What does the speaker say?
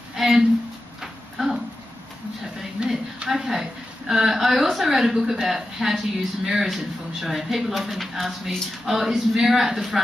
And, oh, what's happening there? Okay, I also wrote a book about how to use mirrors in Feng Shui, and people often ask me, oh, is mirror at the front